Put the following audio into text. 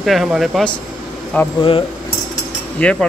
है हमारे पास। अब ये पड़ा।